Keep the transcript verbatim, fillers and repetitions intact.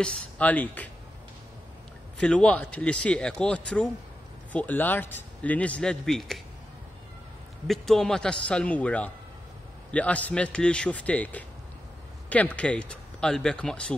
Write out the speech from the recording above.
Għalik. Filwaqt li sieqek għotru fuq l-art li niżlet bik. Bit-togħma tas-salmura li qasmet lil xufftejk. Kemm bkejt b'qalbek maqsuma.